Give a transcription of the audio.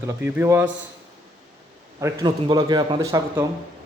প্রিয় ভিউয়ার্স, আরেকটি নতুন ব্লগে আপনাদের স্বাগতম।